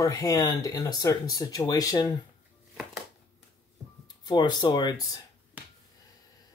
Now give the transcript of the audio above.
Hand in a certain situation. Four of Swords.